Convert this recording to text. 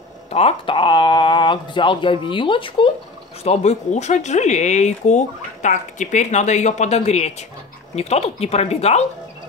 Так-так, взял я вилочку, чтобы кушать желейку. Так, теперь надо ее подогреть. Никто тут не пробегал?